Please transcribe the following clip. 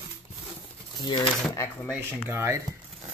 Here is an acclimation guide.